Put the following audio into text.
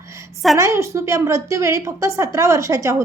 सना युसुफ या मृत्यूवेळी फक्त 17 वर्षाच्या होत्या.